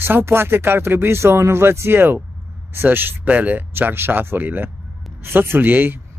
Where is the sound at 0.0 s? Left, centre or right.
Right.